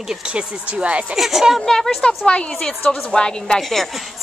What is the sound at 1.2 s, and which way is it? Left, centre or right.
Speech, centre.